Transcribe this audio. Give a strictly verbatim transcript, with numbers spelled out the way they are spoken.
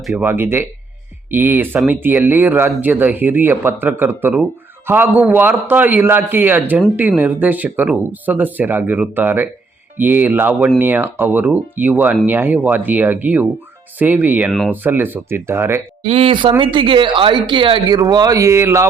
ಲಭ್ಯವಾಗಿದೆ. ಈ ಸಮಿತಿಯಲ್ಲಿ ರಾಜ್ಯದ ಹಿರಿಯ ಪತ್ರಕರ್ತರು ಹಾಗೂ ವಾರ್ತಾ ಇಲಾಖೆಯ ಜಂಟಿ ನಿರ್ದೇಶಕರು ಸದಸ್ಯರಾಗಿರುತ್ತಾರೆ. ಎ ಲಾವಣ್ಯ ಅವರು ಯುವ ನ್ಯಾಯವಾದಿಯಾಗಿಯೂ ಸೇವೆಯನ್ನು ಸಲ್ಲಿಸುತ್ತಿದ್ದಾರೆ. ಈ ಸಮಿತಿಗೆ ಆಯ್ಕೆಯಾಗಿರುವ ಎ.